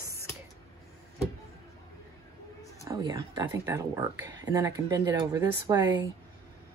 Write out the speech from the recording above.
Oh yeah, I think that'll work. And then I can bend it over this way.